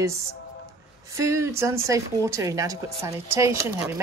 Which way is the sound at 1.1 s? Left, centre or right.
Centre.